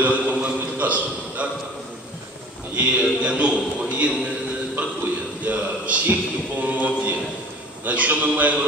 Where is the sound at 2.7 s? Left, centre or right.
Right.